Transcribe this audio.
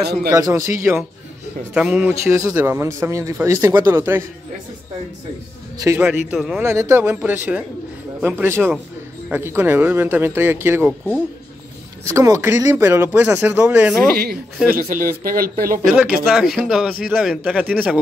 Su calzoncillo. Está muy, muy chido. Esos de Batman están bien rifados. ¿Y este en cuánto lo traes? Ese está en 6. 6 varitos, ¿no? La neta, buen precio, ¿eh? Buen precio. Aquí con el vean, también trae aquí el Goku. Es como Krillin, pero lo puedes hacer doble, ¿no? Sí, se le despega el pelo. Es lo que estaba viendo, así es la ventaja. Tienes a Goku.